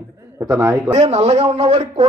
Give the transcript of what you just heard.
మిగతా నాయకులు. అదే నల్లగా ఉన్నవాడికి.